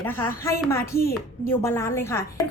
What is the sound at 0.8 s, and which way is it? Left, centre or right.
Speech, left.